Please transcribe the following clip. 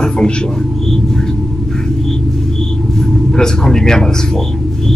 Funktion. Oder so kommen die mehrmals vor.